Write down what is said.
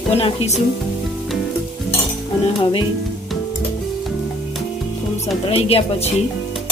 નાખીશું અને હવે થોડું સતળાઈ ગયા પછી.